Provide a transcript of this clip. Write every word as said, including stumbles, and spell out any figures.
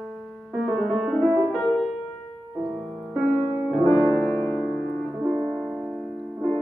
(no speech)